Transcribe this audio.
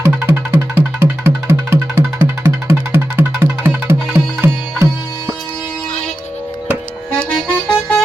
(no speech)